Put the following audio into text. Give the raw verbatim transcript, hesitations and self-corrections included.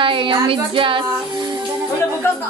Yung medyas.